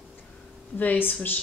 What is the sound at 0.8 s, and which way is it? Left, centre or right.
Speech, left.